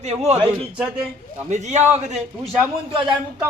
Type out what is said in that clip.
એવું હતું. ભાઈ બીજ છે તે. તમે જી આવો કે તે? તું શામુન તો જાય મુક્કા.